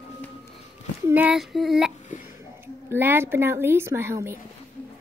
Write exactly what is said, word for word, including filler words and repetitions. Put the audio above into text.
Now, last but not least, my helmet.